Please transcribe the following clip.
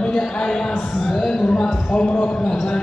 Nimaga aynan sizni Nurmatov Xolmurod bilan jang?